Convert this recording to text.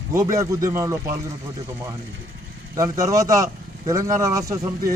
Go back ఉద్యమంలో పాల్గొన్నటువంటి ఒక మహనీయుడు. దాని తర్వాత తెలంగాణ రాష్ట్ర సమితి.